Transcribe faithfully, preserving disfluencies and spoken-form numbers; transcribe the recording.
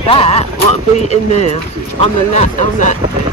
That what be in there on the on that.